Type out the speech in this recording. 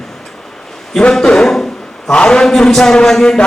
ಇವತ್ತು ಆರೋಗ್ಯ ವಿಚಾರವಾಗಿ.